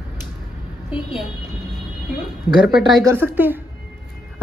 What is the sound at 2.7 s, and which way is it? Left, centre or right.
Speech, centre.